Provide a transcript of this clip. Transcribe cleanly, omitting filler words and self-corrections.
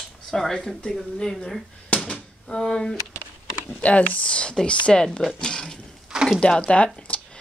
Sorry, I couldn't think of the name there. As they said, but could doubt that.